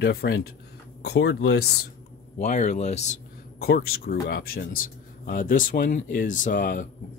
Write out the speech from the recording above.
Different cordless, wireless corkscrew options. This one is